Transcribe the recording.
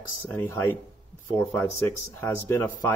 Any height, 4, 5, 6, has been a 5.